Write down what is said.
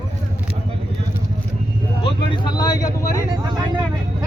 बहुत बड़ी सलाह है क्या तुम्हारी?